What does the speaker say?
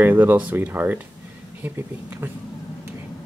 Little sweetheart. Hey, baby, come on. Come here.